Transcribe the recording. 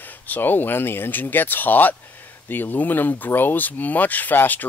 So when the engine gets hot, the aluminum grows much faster.